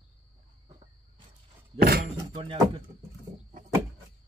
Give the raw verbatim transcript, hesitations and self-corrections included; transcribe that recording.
Dört tanesini.